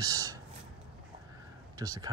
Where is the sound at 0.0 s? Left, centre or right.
Centre.